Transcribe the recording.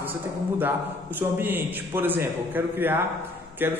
Você tem que mudar o seu ambiente. Por exemplo, eu quero